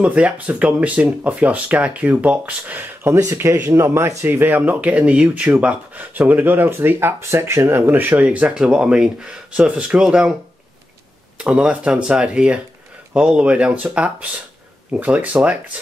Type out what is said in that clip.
Some of the apps have gone missing off your SkyQ box. On this occasion on my TV I'm not getting the YouTube app, so I'm going to go down to the app section and I'm going to show you exactly what I mean. So if I scroll down on the left hand side here, all the way down to apps, and click select.